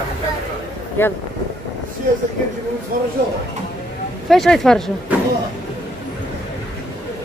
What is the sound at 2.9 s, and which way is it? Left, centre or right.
Speech, right.